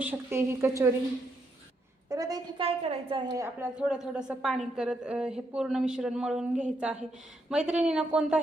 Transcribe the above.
शकते ही कचोरी. तर आता इथे काय करायचं आहे, आपल्याला थोडं थोडंसं पाणी करत हे पूर्ण मिश्रण मळून घ्यायचं आहे. मैत्रिणींना कोणताही